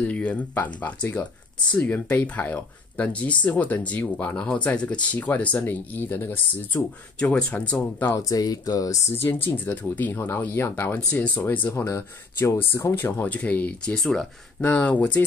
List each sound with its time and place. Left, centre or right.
0.0 s speech: centre
1.7 s speech: centre
8.2 s speech: left
9.1 s speech: left
11.7 s speech: left
13.9 s speech: centre
14.6 s speech: centre